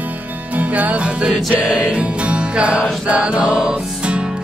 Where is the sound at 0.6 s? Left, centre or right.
Right.